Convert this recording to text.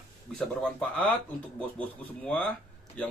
Bisa bermanfaat untuk bos-bosku semua yang